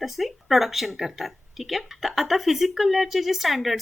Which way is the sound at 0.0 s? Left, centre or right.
Centre.